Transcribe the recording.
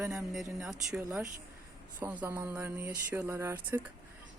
Dönemlerini açıyorlar. Son zamanlarını yaşıyorlar artık.